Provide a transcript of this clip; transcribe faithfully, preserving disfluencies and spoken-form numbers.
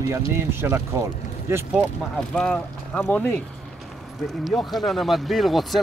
צליינים, של הכל. יש פה מעבר המוני, ואם יוחנן המטביל רוצה